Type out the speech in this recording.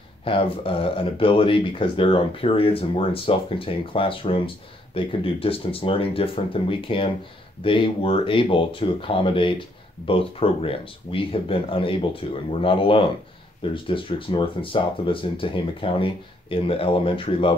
Have an ability, because they're on periods and we're in self-contained classrooms, they can do distance learning different than we can. They were able to accommodate both programs. We have been unable to, and we're not alone. There's districts north and south of us in Tehama County in the elementary level.